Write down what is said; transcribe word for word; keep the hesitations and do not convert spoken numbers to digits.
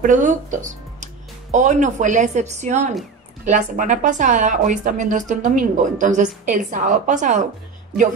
Productos. Hoy no fue la excepción. La semana pasada, hoy están viendo esto en domingo, entonces el sábado pasado yo fui